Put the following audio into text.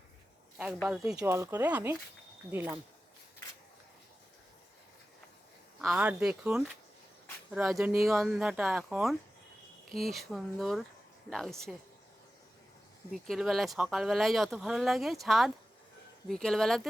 এক বালতি জল করে আমি দিলাম। আর দেখুন রজনীগন্ধাটা এখন কি সুন্দর লাগছে। বিকেলবেলায়, সকালবেলায় যত ভালো লাগে ছাদ, বিকেলবেলাতে।